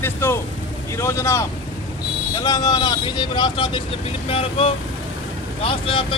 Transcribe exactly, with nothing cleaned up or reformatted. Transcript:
ఈ రోజున తెలంగాణ బీజేపీ రాష్ట్ర అధ్యక్షుడి పిలుపు మేరకు రాష్ట్ర వ్యాప్తంగా.